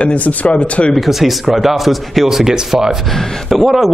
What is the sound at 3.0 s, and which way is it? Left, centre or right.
Speech, centre.